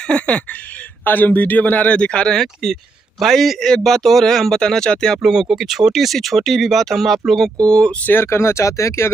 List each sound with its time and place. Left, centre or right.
0.0 s speech: centre
1.0 s speech: left
2.3 s speech: centre
5.2 s speech: centre
7.7 s speech: centre
8.0 s speech: left
8.3 s speech: left